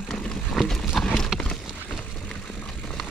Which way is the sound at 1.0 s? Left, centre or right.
Centre.